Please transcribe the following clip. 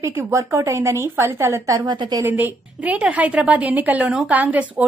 Work out అయిందని ఫలితాల తరువాత తేలింది. గ్రేటర్ హైదరాబాద్ ఎన్నికల్లోనూ కాంగ్రెస్.